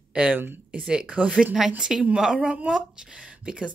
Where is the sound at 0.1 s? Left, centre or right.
Right.